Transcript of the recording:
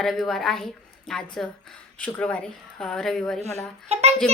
रविवार आहे आज, शुक्रवारी, रविवारी मला जे.